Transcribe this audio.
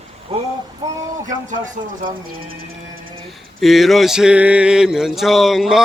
북부경찰서장님 이러시면 정말.